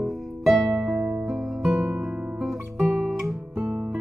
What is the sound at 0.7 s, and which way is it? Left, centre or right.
Music, centre.